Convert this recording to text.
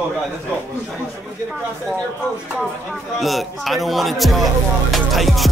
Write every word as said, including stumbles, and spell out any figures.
Look, I don't wanna talk. How you